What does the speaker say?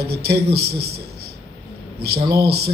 The Tagoe Sisters. We shall all sing.